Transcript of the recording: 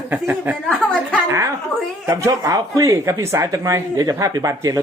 ซีบเลยเนาะว่าทัน เอา คุย ท่านผู้ชมเอาคุยกับพี่สาวจักหน่อยเดี๋ยวจะพาไปบ้านเจ